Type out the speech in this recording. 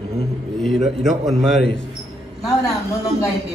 You don't unmarry. Now that I'm no longer in the